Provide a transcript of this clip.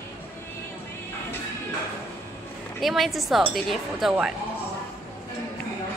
另外一只手，弟弟扶着碗。